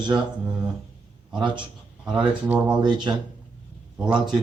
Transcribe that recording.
Ayrıca araç harareti normaldeyken rolantiye.